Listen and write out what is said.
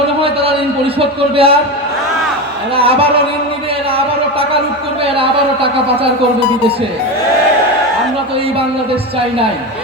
মনে হয় তারা ঋণ পরিশোধ করবে? আর এরা আবারও ঋণ নিবে, এরা আবারও টাকা লুট করবে, এরা আবারও টাকা পাচার করবে বিদেশে। আমরা তো এই বাংলাদেশ চাই নাই।